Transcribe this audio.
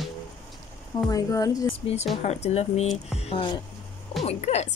Oh my god, it's just been so hard to love me. Oh my god.